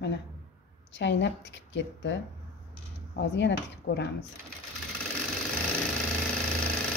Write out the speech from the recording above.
Mana chaynab tikib ketdi. Hozir yana tikib ko'ramiz.